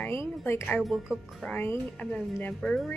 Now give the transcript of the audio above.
Like, I woke up crying and I've never